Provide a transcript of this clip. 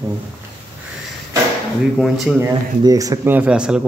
अभी पहुँचे ही हैं, देख सकते हैं फैसल को।